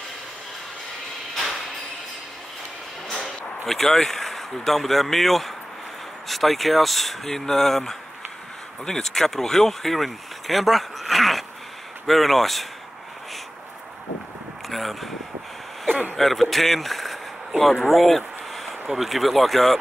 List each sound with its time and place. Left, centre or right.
1.3 s a sound: centre
3.6 s speech: centre
14.7 s speech: centre
16.2 s speech: centre